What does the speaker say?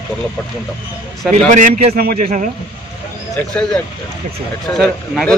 త్వరలో పట్టుకుంటాం. వీళ్ళపైన ఏం కేసు నమోదు చేసినారు? Excise act. Sir.